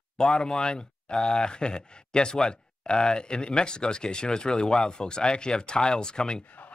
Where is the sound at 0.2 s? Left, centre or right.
Left.